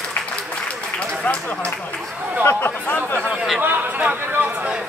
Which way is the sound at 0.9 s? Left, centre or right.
Left.